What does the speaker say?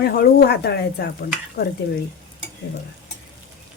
हळू हाताळायचा आपण करते वेळी. हे बघा.